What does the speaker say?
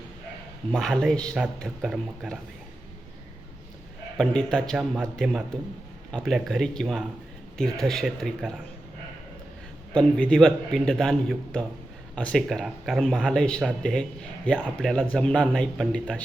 महालय श्राद्ध कर्म करावे. पंडिताच्या माध्यमातून आपल्या घरी किंवा तीर्थक्षेत्री करा, पण विधिवत पिंडदानयुक्त असे करा, कारण महालय श्राद्ध हे आपल्याला जमणार नाही पंडिताशिवाय.